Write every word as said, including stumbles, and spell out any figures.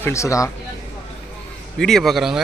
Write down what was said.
Fields தான். Video பார்க்குறவங்க.